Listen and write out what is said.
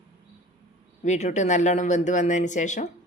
beetroot നല്ലോണം വെന്ത് വന്നതിന് ശേഷം